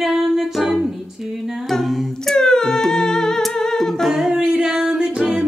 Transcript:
Down the chimney tonight. Hurry down the chimney.